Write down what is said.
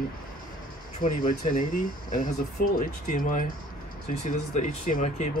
20 by 1080, and it has a full HDMI. So you see this is the HDMI cable.